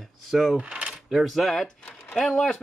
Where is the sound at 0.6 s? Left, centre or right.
Centre.